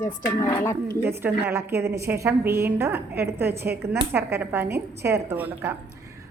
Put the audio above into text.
Just ഒന്ന് ഇളക്കിയതിന് ശേഷം വീണ്ടും എടുത്തു വച്ചേക്കുന്ന ശർക്കരപ്പാനി ചേർത്ത് കൊടുക്കാം.